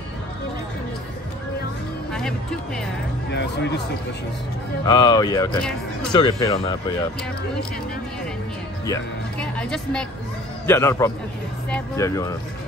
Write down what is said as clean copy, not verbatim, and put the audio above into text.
I have two pair. Yeah, so he just still pushes. Oh, yeah, okay. Still get paid on that, but yeah. Here push and then here and here. Yeah. Okay, I just make. Yeah, not a problem. Okay, 7. Yeah, if you want to.